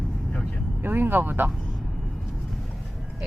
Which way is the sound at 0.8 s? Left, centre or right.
Right.